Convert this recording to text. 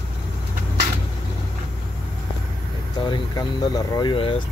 Está brincando el arroyo.